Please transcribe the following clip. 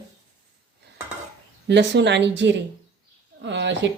लसूण आणि जिरे हे.